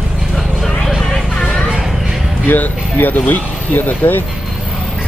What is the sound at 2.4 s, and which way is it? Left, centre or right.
Speech, left.